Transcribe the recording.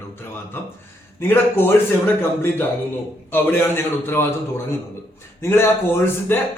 ഉത്തരവാദിത്തം. നിങ്ങളുടെ കോഴ്സ് എവിടെ കംപ്ലീറ്റ് ആകുന്നു അവിടെയാണ് ഞങ്ങളുടെ ഉത്തരവാദിത്തം തുടങ്ങുന്നത്. നിങ്ങളെ ആ കോഴ്സിന്റെ